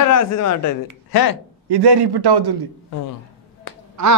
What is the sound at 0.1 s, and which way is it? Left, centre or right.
Speech, left.